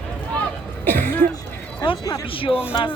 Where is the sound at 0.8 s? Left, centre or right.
Left.